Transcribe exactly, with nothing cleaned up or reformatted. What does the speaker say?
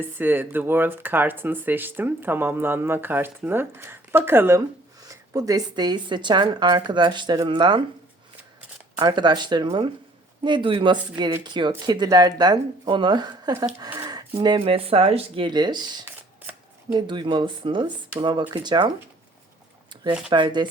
The World kartını seçtim. Tamamlanma kartını. Bakalım bu desteği seçen arkadaşlarımdan, arkadaşlarımın ne duyması gerekiyor? Kedilerden ona ne mesaj gelir? Ne duymalısınız? Buna bakacağım. Rehber.